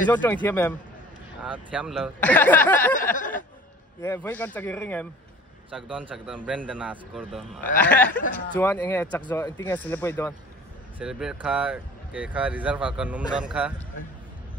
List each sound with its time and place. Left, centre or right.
0.1 s speech: centre
3.2 s a sound: left
4.0 s speech: centre
5.7 s speech: centre